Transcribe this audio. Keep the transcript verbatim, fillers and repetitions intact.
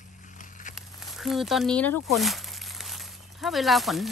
คือตอนนี้นะทุกคน ถ้าเวลาขวัญ